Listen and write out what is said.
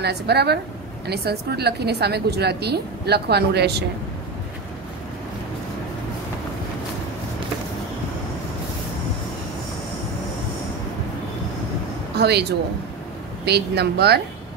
છે, બરાબર? અને સંસ્કૃત લખીને સામે ગુજરાતી લખવાનું રહેશે. હવે જુઓ પેજ નંબર.